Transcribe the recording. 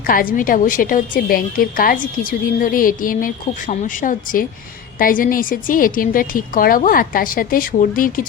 কাজ মেটাবো, সেটা হচ্ছে ব্যাংকের কাজ। কিছুদিন ধরে এটিএমের খুব সমস্যা হচ্ছে, তাই জন্য এসেছি, এটিএমটা ঠিক করাবো। আর তার সাথে সর্দির কিছু।